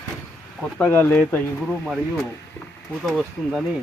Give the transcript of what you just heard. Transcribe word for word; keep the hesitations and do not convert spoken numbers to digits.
కొత్తగా లేత ఇగురు మరియు పూత వస్తుందని.